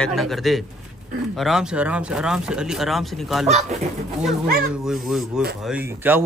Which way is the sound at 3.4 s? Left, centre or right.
Centre.